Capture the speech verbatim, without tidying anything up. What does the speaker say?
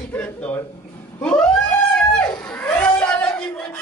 Secret doon? Huy! Lalagay mo.